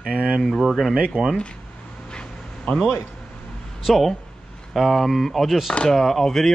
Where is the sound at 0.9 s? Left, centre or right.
Right.